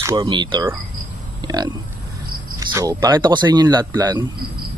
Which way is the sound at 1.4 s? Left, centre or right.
Centre.